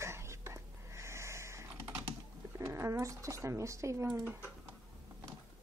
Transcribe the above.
Creeper. A może coś tam jest z tej wełny?